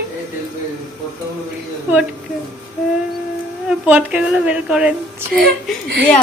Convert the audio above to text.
পটকাগুলো বের করে দিচ্ছে।